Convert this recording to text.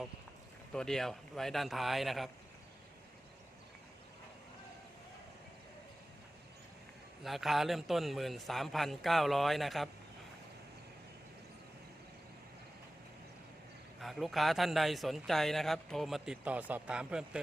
ตัวเดียวไว้ด้านท้ายนะครับ ราคาเริ่มต้น 13,900 นะครับ หากลูกค้าท่านใดสนใจนะครับ โทรมาติดต่อสอบถามเพิ่มเติม